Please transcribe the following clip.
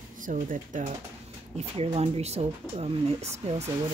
so that if your laundry soap it spills, it